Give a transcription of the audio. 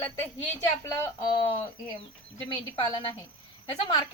तर हे जे आपलं हे जे मेंढी पालन आहे, ह्याचं मार्केट.